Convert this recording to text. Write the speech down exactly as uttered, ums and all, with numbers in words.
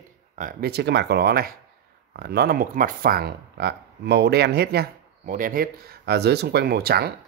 Đấy, bên trên cái mặt của nó này, nó là một cái mặt phẳng, đấy, màu đen hết nhá, màu đen hết, à, dưới xung quanh màu trắng.